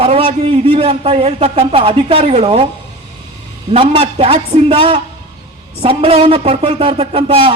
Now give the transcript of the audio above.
ಪರವಾಗಿ ಇದೀವಿ ಅಂತ ಹೇಳ್ತಕ್ಕಂಥ ಅಧಿಕಾರಿಗಳು ನಮ್ಮ ಟ್ಯಾಕ್ಸ್ ಇಂದ ಸಂಬಳವನ್ನು ಪಡ್ಕೊಳ್ತಾ ಇರ್ತಕ್ಕಂಥ.